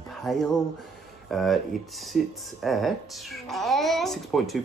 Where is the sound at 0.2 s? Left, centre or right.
Centre.